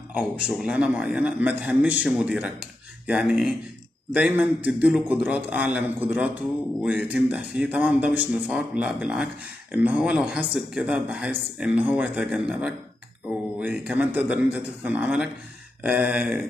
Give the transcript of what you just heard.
أو شغلانة معينة ما تهمش مديرك. يعني إيه؟ دايما تديله قدرات أعلى من قدراته وتمدح فيه. طبعا ده مش نفاق، لا بالعكس، ان هو لو حس بكده بحيث ان هو يتجنبك، وكمان تقدر ان انت تتقن عملك.